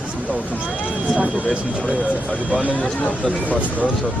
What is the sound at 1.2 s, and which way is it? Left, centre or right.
Speech, right.